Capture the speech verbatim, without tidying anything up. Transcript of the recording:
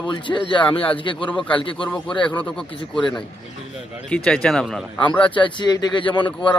বলছে যে আমি আজকে করব, কালকে করব করে এখনো তো কিছু করে নাই। কি চাইছেন আপনারা? আমরা চাইছি এইটাকে যেমন।